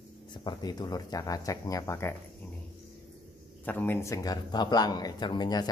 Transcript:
Seperti itu lur cara ceknya pakai ini cermin senggar baplang. Cerminnya